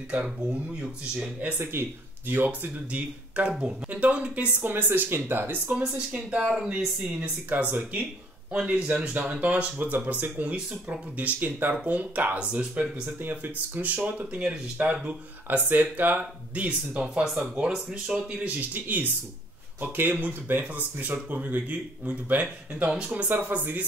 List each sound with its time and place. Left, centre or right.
0.1 s speech: centre
1.6 s speech: right
4.6 s speech: right
5.8 s speech: centre
11.1 s speech: right
15.4 s speech: right; by 18.2 s centre
18.4 s speech: right